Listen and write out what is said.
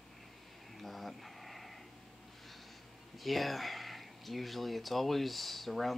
Not. Yeah, usually it's always around.